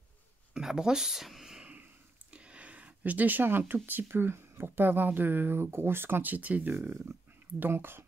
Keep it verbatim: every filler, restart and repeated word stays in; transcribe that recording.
ma brosse. Je décharge un tout petit peu pour pas avoir de grosses quantités de d'encre.